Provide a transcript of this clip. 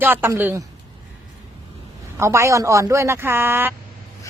ยอดตำลึง เอาใบอ่อนๆด้วยนะคะ